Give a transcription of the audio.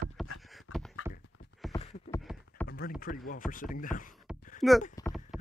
I'm running pretty well for sitting down. No.